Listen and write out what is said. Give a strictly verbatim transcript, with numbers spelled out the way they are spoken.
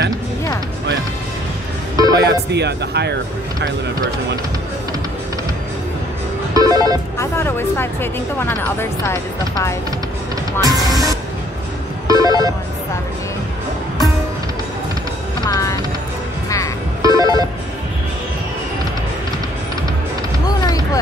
Ten? Yeah. Oh yeah. Oh yeah, it's the uh, the higher higher limit version one. I thought it was five too. I think the one on the other side is the five. One. one seventy. Come on. Nah. Lunar Eclipse.